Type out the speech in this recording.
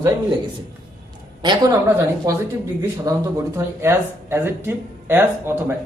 মিলে গেছে। এখন আমরা জানি পজিটিভ ডিগ্রি সাধারণত গঠিত হয় as, adjective as অথবা।